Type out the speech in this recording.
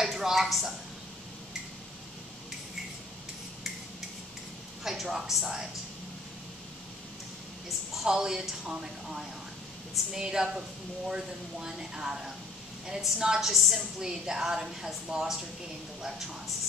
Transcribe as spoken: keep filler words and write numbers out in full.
Hydroxide. Hydroxide is polyatomic ion. It's made up of more than one atom. And it's not just simply the atom has lost or gained electrons.